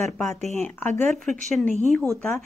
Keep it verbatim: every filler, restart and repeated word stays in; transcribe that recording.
कर पाते हैं। अगर फ्रिक्शन नहीं होता।